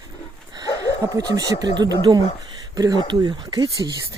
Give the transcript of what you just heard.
А потім ще прийду додому, приготую киці їсти.